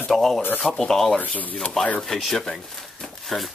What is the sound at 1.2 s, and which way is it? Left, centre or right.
Speech, left.